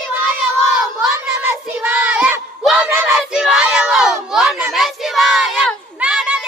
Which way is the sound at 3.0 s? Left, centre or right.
Centre.